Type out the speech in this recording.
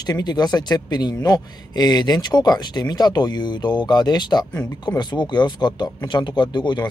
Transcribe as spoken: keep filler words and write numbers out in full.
してみてください。ツェッペリンの、えー、電池交換してみたという動画でした。うん、ビックカメラすごく安かった。ちゃんとこうやって動いてます。